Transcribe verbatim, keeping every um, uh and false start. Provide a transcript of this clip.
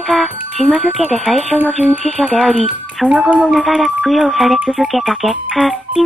が、島津家で最初の巡視車であり、その後も長らく供養され続けた結果、今